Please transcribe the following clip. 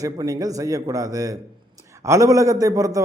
நீங்கள் செய்யக்கூடாது. அலுவலகத்தை பொறுத்த.